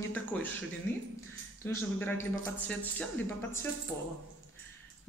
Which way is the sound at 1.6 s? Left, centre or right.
Centre.